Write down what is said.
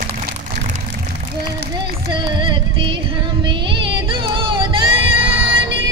वह शक्ति हमें दो दया।